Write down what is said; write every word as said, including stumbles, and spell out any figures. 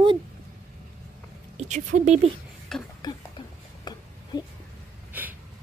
Food. Eat your food, baby. Come, come, come, come. Hey.